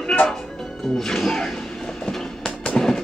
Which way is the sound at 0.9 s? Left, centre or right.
Centre.